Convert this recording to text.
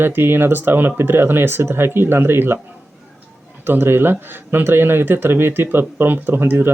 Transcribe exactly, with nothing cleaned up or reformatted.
ಏನಾದರೂ ಸಾವನ್ನಪ್ಪಿದ್ರೆ ಅದನ್ನು ಎಸ್ ಇದ್ರೆ ಹಾಕಿ, ಇಲ್ಲಾಂದರೆ ಇಲ್ಲ, ತೊಂದರೆ ಇಲ್ಲ. ನಂತರ ಏನಾಗುತ್ತೆ, ತರಬೇತಿ ಪ ಪ್ರಮಾಣಪತ್ರ ಹೊಂದಿದ್ರೆ.